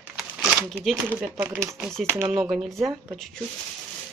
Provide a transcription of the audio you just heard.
Вкусненькие дети любят погрызть. Естественно, много нельзя, по чуть-чуть.